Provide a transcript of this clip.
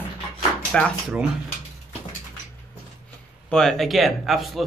Bathroom. But again, absolutely.